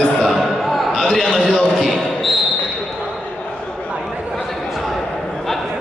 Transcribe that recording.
Adriana Zielonki.